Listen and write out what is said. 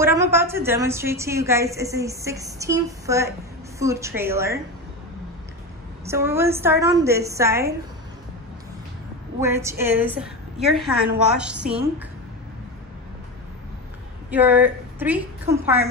What I'm about to demonstrate to you guys is a 16-foot food trailer. So we're going to start on this side, which is your hand wash sink, your three compartment.